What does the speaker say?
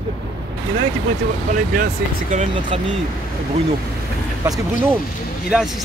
Il y en a un qui pourrait parler bien, c'est quand même notre ami Bruno. Parce que Bruno, il a assisté.